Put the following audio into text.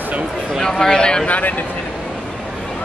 Soaked for like 3 No, Harley, I'm hours. not into tennis.